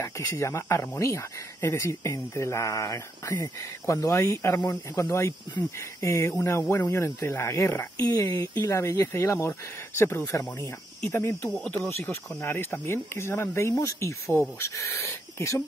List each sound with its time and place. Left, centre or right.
0.0 s speech: left
5.9 s speech: left
8.7 s speech: left
11.5 s speech: centre
12.0 s speech: left